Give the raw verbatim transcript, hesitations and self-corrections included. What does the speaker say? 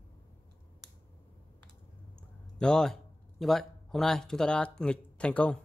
Rồi, như vậy hôm nay chúng ta đã nghịch thành công.